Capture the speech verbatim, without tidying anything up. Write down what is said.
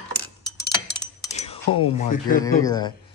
Oh my goodness, look at that.